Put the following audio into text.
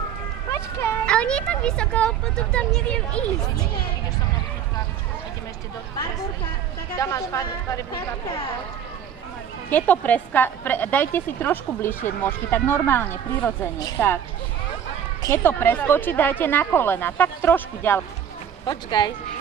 Počkaj. Ale nie tak vysoko, potom tam neviem ísť. Ideš so mnou vypiť kávičku, ideme ešte do... Tam máš farebný papier, poď. Keď to dajte si trošku bližšie nôžky, tak normálne, prirodzene, tak. Keď to preskočí, dajte na kolena, tak trošku ďalej. Počkaj.